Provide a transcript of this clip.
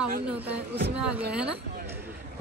होता है उसमें आ गया है ना।